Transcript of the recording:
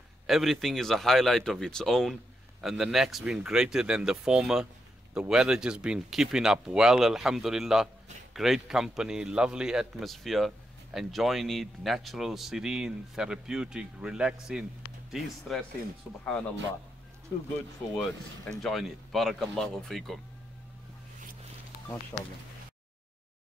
Everything is a highlight of its own, and the next been greater than the former. The weather just been keeping up well, alhamdulillah. Great company, lovely atmosphere, enjoying it, natural, serene, therapeutic, relaxing, de-stressing, subhanallah. Too good for words. Enjoying it. Barakallahu feekum. MashaAllah.